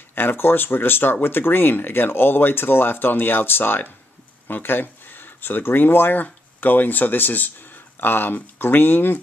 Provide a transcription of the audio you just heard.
And of course, we're going to start with the green, again, all the way to the left on the outside. Okay, so the green wire going, so this is green.